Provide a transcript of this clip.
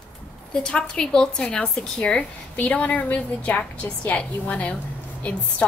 The top three bolts are now secure, but you don't want to remove the jack just yet. You want to install.